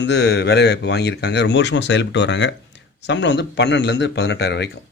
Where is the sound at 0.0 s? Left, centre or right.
Left.